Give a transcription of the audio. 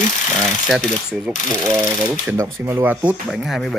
Và xe thì được sử dụng bộ group chuyển động Shimano Altus bánh 27.